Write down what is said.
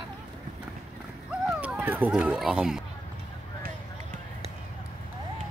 Oh.